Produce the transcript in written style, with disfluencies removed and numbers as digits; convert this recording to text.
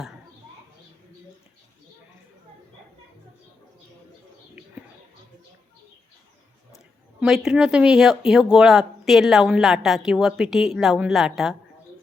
मैत्रिणी, तुम्ही हे गोळा तेल लावून लाटा किंवा पिठी लावून लाटा.